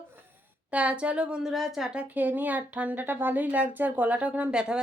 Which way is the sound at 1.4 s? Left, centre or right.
Centre.